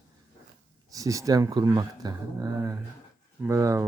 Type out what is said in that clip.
Sistem kurmakta. Ha, bravo.